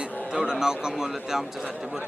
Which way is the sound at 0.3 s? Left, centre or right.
Centre.